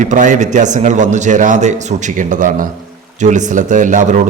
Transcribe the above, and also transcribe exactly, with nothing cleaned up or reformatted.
അഭിപ്രായ വ്യത്യാസങ്ങൾ വന്നു ചേരാതെ സൂക്ഷിക്കേണ്ടതാണ്. ജോലിസ്ഥലത്ത് എല്ലാവരോടും.